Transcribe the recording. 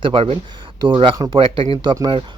পারবেন। তো রাখার পর একটা কিন্তু আপনার।